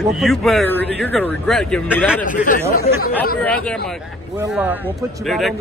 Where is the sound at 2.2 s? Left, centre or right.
Left.